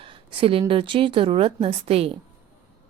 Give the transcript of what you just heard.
सिलेंडरची जरूरत नसते.